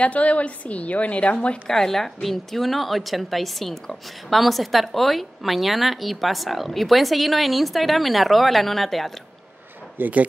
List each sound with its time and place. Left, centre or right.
0.0 s a woman's voice: left
1.7 s a woman's voice: centre
10.0 s speech: right